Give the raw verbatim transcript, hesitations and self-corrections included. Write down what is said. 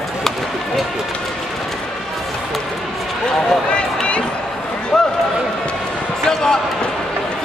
Silva.